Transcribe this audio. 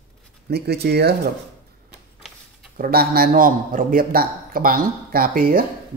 នេះគឺជាក្រដាសណែនាំរបៀបដាក់ក្បាំងការពារ។